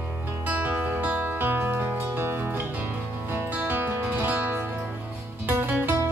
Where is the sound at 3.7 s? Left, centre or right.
Right.